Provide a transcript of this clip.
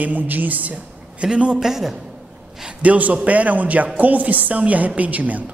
Imundícia. Ele não opera. Deus opera onde há confissão e arrependimento.